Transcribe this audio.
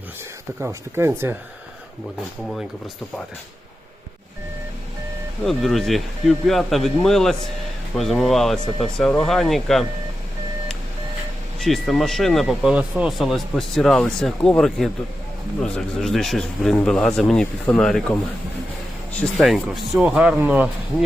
Друзі, така штукенція. Будемо помаленьку приступати. Ну, друзі, пів п'ята відмилась, позамивалася та вся органіка. Чиста машина, попилососилась, постиралися коврики. Тут, ну, як завжди, щось, блін, вилазить мені під фонариком. Чистенько, все гарно. Ні.